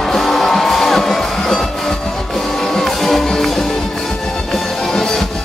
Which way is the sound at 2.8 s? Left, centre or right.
Centre.